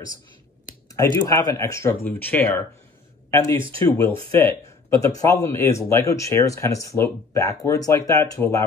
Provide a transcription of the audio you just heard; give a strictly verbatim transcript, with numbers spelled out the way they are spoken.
I do have an extra blue chair, and these two will fit, but the problem is LEGO chairs kind of slope backwards like that to allow